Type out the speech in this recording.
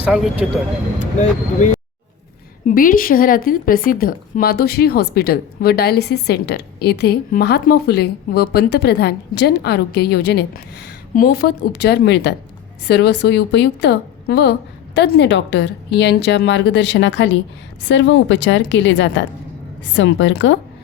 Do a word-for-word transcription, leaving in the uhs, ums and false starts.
सांगू इच्छितो आहे, नाही तुम्ही. बीड शहरातील प्रसिद्ध मातोश्री हॉस्पिटल व डायलिसिस सेंटर येथे महात्मा फुले व पंतप्रधान जन आरोग्य योजनेत मोफत उपचार मिळतात. सर्व सोयी उपयुक्त व तज्ज्ञ डॉक्टर यांच्या मार्गदर्शनाखाली सर्व उपचार केले जातात. संपर्क.